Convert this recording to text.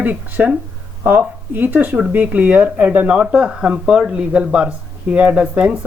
Jurisdiction of each should be clear and not hampered legal bars. He had a sense.